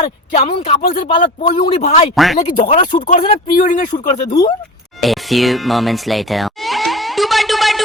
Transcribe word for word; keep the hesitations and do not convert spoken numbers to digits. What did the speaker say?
কেমন কাপলসের পালাত পড়লুম রে ভাই, এটা কি ঝগড়া শুট করছে না প্রি ওয়েডিং এর শুট করছে? ধুর। A few moments later.